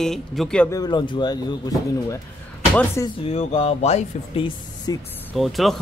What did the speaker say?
जो कि अभी अभी लॉन्च हुआ है, जो कुछ दिन हुआ है, वर्सेस वीवो का Y56। तो चलो।